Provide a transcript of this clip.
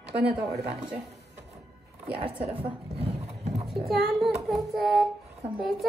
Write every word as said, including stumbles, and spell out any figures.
Bana doğru bence. Diğer tarafa. Bir tane pete. Tamam. Pete.